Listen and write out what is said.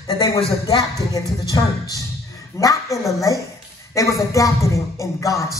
That they was adapting into the church, not in the land. They was adapting in God's.